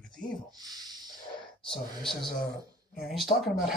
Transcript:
Evil. So he says, he's talking about